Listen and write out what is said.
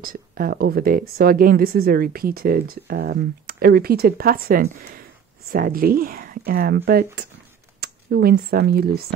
over there. So again, this is a repeated pattern, sadly, but you win some, you lose some.